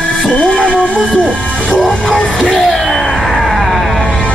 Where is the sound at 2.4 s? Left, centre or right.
Centre.